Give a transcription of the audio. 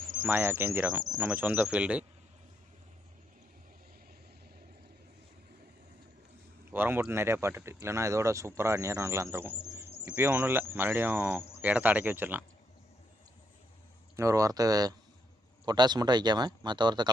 மாயா கேந்தி ரகம், நம்ம சொந்த ஃபீல்டு. உரம் போட்டு நிறையா பட்டுட்டு, இல்லைன்னா இதோட சூப்பராக நேரம் நல்லா இருந்திருக்கும். இப்போயும் ஒன்றும் இல்லை, மறுபடியும் இடத்த அடக்கி வச்சிடலாம். இன்னொரு வாரத்தை பொட்டாசு மட்டும் வைக்காமல் மற்ற வாரத்தை.